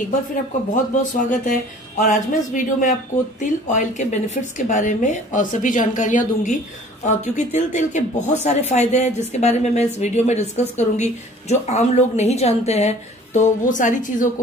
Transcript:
एक बार फिर आपका बहुत बहुत स्वागत है। और आज मैं इस वीडियो में आपको तिल ऑयल के बेनिफिट्स के बारे में सभी जानकारियां दूंगी, क्योंकि तिल तेल के बहुत सारे फायदे हैं जिसके बारे में मैं इस वीडियो में डिस्कस करूंगी, जो आम लोग नहीं जानते हैं। तो वो सारी चीजों को।